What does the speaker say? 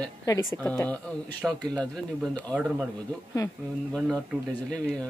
Ready ಸಿಕ್ಕುತ್ತೆ. Stock ಇಲ್ಲ ಅಂದ್ರೆ ನೀವು ಬಂದು ಆರ್ಡರ್ ಮಾಡ್ಬೋದು. 1 or 2 days ಅಲ್ಲಿ.